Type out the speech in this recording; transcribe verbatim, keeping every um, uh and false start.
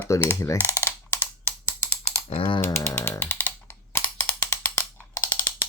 ตัวนี้เห็นไหม อ่า